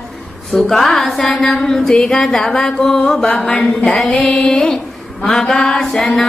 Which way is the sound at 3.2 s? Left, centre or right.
Left.